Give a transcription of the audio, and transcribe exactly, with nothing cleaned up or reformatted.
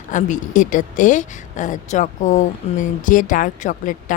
আমি এটাতে চকো যে ডার্ক চকলেটটা।